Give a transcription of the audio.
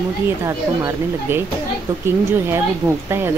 ही यथार्थ को मारने लग गए तो किंग जो है वो भौंकता है।